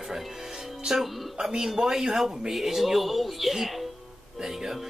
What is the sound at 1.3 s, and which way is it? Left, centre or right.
Speech, centre.